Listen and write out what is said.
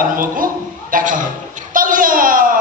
মগু দেখা হলো। তালিয়া।